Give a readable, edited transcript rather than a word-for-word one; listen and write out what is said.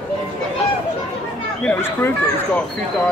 You know, he's proved it. He's got a few.